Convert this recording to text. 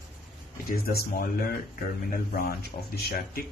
It is the smaller terminal branch of the sciatic.